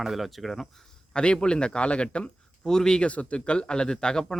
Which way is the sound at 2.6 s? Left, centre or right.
Left.